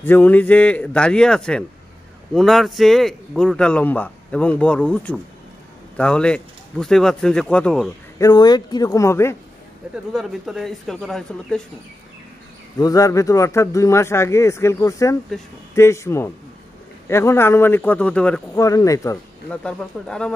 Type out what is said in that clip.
যে উনি যে দাঁড়িয়ে আছেন ওনার চেয়ে গরুটা লম্বা এবং বড় উঁচু, তাহলে বুঝতেই পারছেন যে কত বড়। এর ওয়েট কীরকম হবে? এটা রোজার ভিতরে স্কেল করা হয়েছিল 23 মণ। রোজার ভেতর অর্থাৎ 2 মাস আগে স্কেল করছেন 23 মণ। এখন আনুমানিক কত হতে পারে করেন নাই তো? না, তারপর।